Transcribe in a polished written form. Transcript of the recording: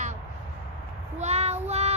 Wow, wow.